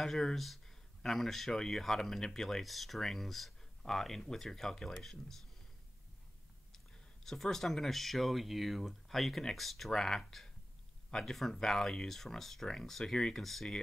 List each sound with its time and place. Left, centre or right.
0.0 s speech: centre
6.7 s speech: centre